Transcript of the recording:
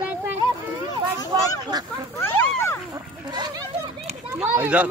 Ayda.